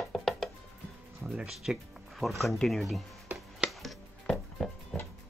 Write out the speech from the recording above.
Let's check for continuity.